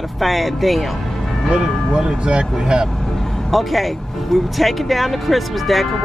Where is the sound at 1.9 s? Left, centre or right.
Right.